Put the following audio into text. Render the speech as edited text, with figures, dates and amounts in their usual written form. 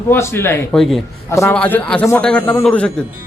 वाचलेलं आहे. होय की, पण अशा मोठ्या घटना पण घडू शकतात.